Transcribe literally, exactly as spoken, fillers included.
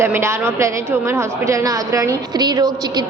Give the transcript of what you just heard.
સેમિનારમાં planet woman હોસ્પિટલના અગ્રણી સ્ત્રી રોગ ચિકિત્સક.